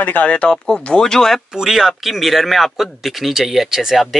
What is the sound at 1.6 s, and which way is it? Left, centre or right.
Speech, centre.